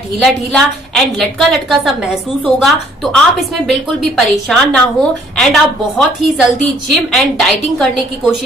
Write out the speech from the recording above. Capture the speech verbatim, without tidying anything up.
ढीला ढीला एंड लटका लटका सा महसूस होगा। तो आप इसमें बिल्कुल भी परेशान ना हो एंड आप बहुत ही जल्दी gym and dieting करने की कोशिश।